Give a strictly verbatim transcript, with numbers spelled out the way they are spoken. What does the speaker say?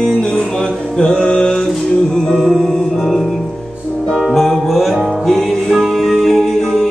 In the month of June. But what it is.